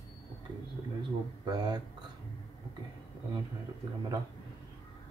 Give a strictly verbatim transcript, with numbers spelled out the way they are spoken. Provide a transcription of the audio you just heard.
Okay, so let's go back. Okay, I'm gonna fire up the camera.